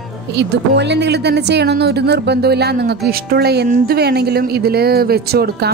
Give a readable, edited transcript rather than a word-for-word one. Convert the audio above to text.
ഇതുപോലെ എന്തെങ്കിലും തന്നെ ചെയ്യണമെന്ന് ഒരു നിർബന്ധമില്ല. നിങ്ങൾക്ക് ഇഷ്ടമുള്ള എന്ത് വേണമെങ്കിലും ഇതിൽ വെച്ച് കൊടുക്കാം.